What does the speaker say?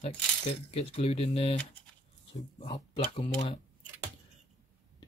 That gets glued in there, so black and white.